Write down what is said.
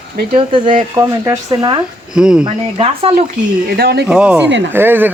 ভিডিওতে যে কমেন্ট আসছে না, মানে গাছ আলু কি, এটা অনেকে চিনে না। এই যে।